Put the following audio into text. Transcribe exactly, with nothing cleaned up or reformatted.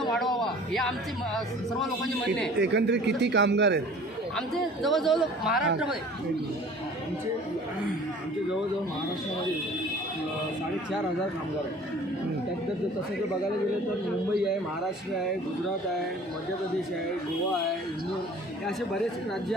वाढवावा हे आमचे म- सर्व लोकांचे म्हणणे आहे. एकंदरीत किती कामगार आहेत? आमचे जवळजवळ महाराष्ट्रामध्ये आमचे आमचे जवळजवळ महाराष्ट्रामध्ये अ, साडेचार हजार कामगार आहेत. त्यात जर तसं जर बघायला गेलं तर मुंबई आहे, महाराष्ट्र आहे, गुजरात आहे, मध्य प्रदेश आहे, गोवा आहे, इंदोर, हे असे बरेच राज्य.